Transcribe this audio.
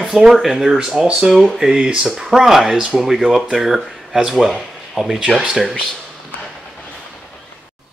Floor, and there's also a surprise when we go up there as well. I'll meet you upstairs.